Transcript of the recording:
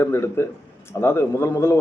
தேர்ந்தெடுத்து, அதாவது முதல் முதல்ல.